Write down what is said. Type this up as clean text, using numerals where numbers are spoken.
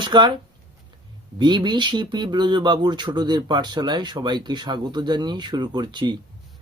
নমস্কার, বিবিসিপি ব্রজবাবুর ছোটদের পাঠশালায় সবাইকে স্বাগত জানিয়ে শুরু করছি।